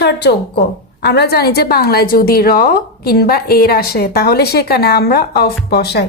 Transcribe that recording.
যোগ্য। আমরা জানি যে বাংলায় যদি র কিংবা এর আসে, তাহলে সেখানে আমরা অফ বসাই।